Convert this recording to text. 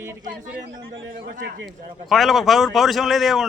కోయలకు ఒక పౌరుషం లేదు, ఏమి.